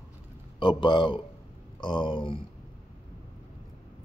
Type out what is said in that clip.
about.